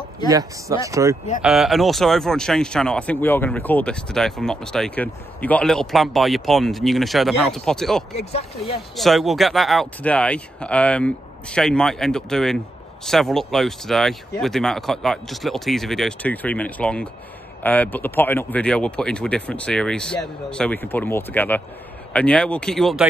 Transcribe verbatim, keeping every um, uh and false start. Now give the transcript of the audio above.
Yeah, yeah, Yes, that's true. Yeah. Uh, and also over on Shane's channel, I think we are gonna record this today, if I'm not mistaken. You got a little plant by your pond and you're gonna show them how to Yes, pot it up. exactly, yes, yes. So we'll get that out today. Um, Shane might end up doing several uploads today Yeah. with the amount of, like, just little teaser videos, two, three minutes long. Uh, but the potting up video we'll put into a different series. So Yeah, we will, yeah. we can put them all together. And yeah, we'll keep you updated.